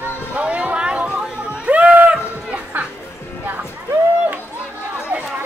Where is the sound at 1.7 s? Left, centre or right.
Right.